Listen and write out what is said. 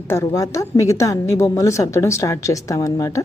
తర్వాత మిగతా అన్ని బొమ్మలు సర్దడం స్టార్ట్ చేస్తామన్నమాట.